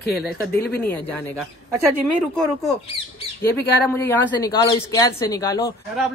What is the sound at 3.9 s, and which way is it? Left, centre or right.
Speech, centre.